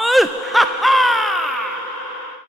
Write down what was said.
哈哈！